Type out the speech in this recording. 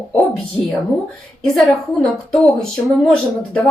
Об'єму, і за рахунок того, що ми можемо додавати.